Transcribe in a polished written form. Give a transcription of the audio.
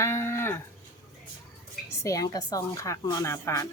แสงกะส่องคักเนาะหน้าบ้าน